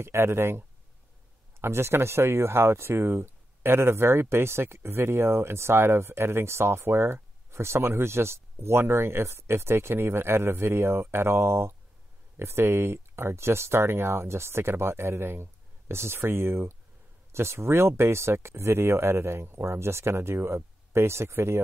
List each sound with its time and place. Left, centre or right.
0.0 s speech: right